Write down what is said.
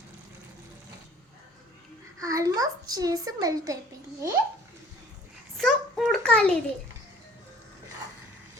Almost cheese melt అయిపోయింది. So ఉడకాలి ఇది.